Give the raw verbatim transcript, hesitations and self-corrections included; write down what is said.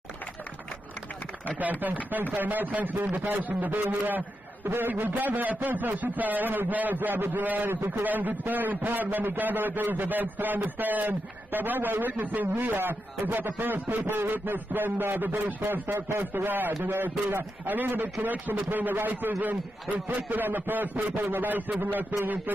Okay, thanks, thanks very much. Thanks for the invitation to be here. We, we gather, first I should say I want to acknowledge the Aboriginal owners because I think it's very important when we gather at these events to understand that what we're witnessing here is what the first people witnessed when uh, the British first, first arrived. And there has been a, an intimate connection between the racism inflicted on the first people and the racism that's being inflicted.